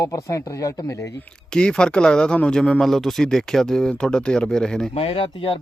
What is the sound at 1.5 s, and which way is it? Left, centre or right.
Speech, centre.